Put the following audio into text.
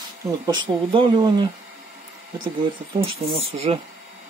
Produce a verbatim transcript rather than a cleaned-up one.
Вот пошло выдавливание. Это говорит о том, что у нас уже